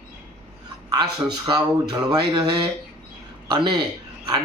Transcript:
આ સંસ્કારો જળવાઈ રહે અને.